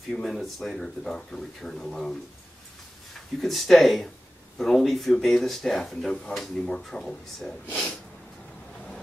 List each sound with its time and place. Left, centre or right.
0.1 s speech: centre
3.3 s speech: centre
7.6 s speech: centre